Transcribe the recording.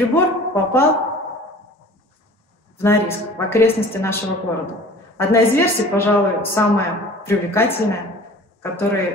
Прибор попал в Норильск, в окрестности нашего города. Одна из версий, пожалуй, самая привлекательная, которой